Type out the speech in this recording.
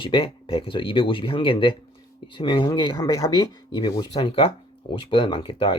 50에 100 해서 250이 한 개인데 세 명의 한 개, 한 합이 254니까 50보다는 많겠다.